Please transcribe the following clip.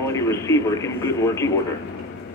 Receiver in good working order.